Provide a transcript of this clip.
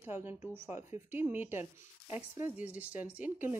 3250 meter. Express this distance in kilometer.